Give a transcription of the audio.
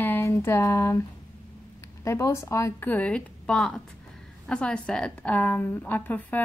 And they both are good, but as I said, I prefer